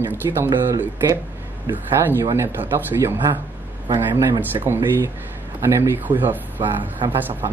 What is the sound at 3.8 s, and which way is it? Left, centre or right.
Speech, right.